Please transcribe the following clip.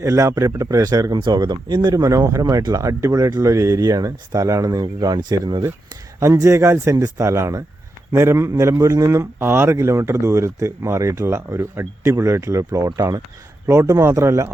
എല്ലാ പ്രിയപ്പെട്ട പ്രേക്ഷകർക്കും സ്വാഗതം. ഇന്നൊരു മനോഹരമായിട്ടുള്ള അടിപൊളിയായിട്ടുള്ള ഒരു ഏരിയയാണ്, സ്ഥലമാണ് നിങ്ങൾക്ക് കാണിച്ചു തരുന്നത്. 5.25 സെൻറ്റ് സ്ഥലമാണ്. നിലമ്പൂരിൽ നിന്നും 6 കിലോമീറ്റർ ദൂരത്ത് മാറിയിട്ടുള്ള ഒരു അടിപൊളിയായിട്ടുള്ള പ്ലോട്ടാണ്. പ്ലോട്ട് മാത്രമല്ല,